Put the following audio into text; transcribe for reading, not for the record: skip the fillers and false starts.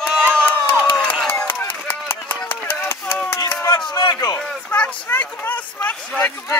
I smacznego! Smacznego, smacznego!